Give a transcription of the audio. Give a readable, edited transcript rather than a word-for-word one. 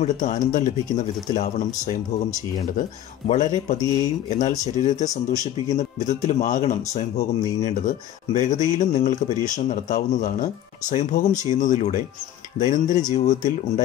എടുത്ത് ആനന്ദം ലഭിക്കുന്ന വിധത്തിലാവണം സ്വയംഭോഗം ചെയ്യേണ്ടത്. വളരെ പതിയെയും എന്നാൽ ശരീരത്തെ സന്തോഷിപ്പിക്കുന്ന വിധത്തിലുമാകണം സ്വയംഭോഗം നീങ്ങേണ്ടത്. വേഗതയിലും നിങ്ങൾക്ക് പരീക്ഷണം നടത്താവുന്നതാണ്. സ്വയംഭോഗം ചെയ്യുന്നതിലൂടെ ദൈനംദിന ജീവിതത്തിൽ.